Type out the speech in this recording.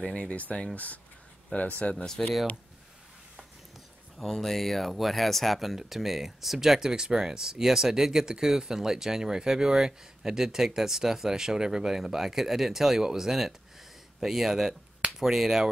Any of these things that I've said in this video. Only what has happened to me. Subjective experience. Yes, I did get the Koof in late January, February. I did take that stuff that I showed everybody in the box. I didn't tell you what was in it. But yeah, that 48-hour